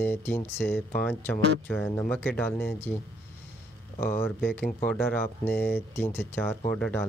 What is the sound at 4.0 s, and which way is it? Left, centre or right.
Speech, centre.